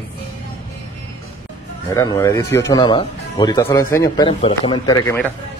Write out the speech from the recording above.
Mira, 9.18 nada más. Ahorita se lo enseño, esperen, pero es que me enteré que mira.